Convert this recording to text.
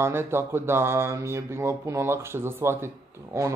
Tako da mi je bilo puno lakše za shvatit ono.